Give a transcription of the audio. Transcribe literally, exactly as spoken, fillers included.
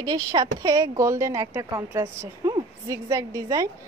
এর সাথে গোল্ডেন একটা কন্ট্রাস্ট, হুম, zigzag design.